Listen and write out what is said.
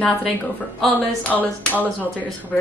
Na te denken over alles, alles, alles wat er is gebeurd.